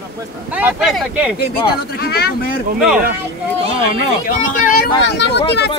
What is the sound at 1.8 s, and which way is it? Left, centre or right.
Speech, left.